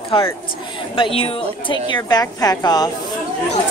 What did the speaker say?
Cart, but you take your backpack off.